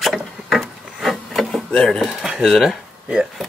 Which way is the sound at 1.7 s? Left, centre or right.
Centre.